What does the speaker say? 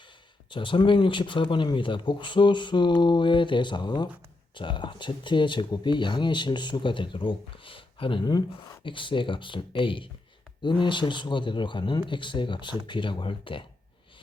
자, 364번입니다. 복소수에 대해서 자, z의 제곱이 양의 실수가 되도록 하는 x의 값을 a, 음의 실수가 되도록 하는 x의 값을 b라고 할 때.